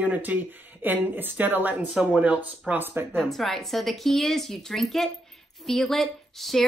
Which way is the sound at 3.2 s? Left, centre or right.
Centre.